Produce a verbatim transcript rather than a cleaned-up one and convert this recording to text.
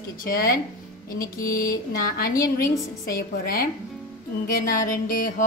Kitchen. இன்னைக்கு நான் onion rings செய்ய போகிறேன். இங்கே நான் ரெண்டு.